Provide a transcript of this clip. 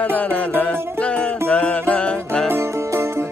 ララララララ。